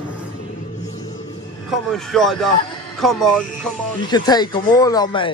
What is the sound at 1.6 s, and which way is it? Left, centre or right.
Speech, centre.